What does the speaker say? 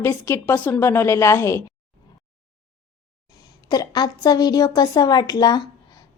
बिस्किटपासून बनवलेला आहे. तर आजचा व्हिडिओ कसा वाटला?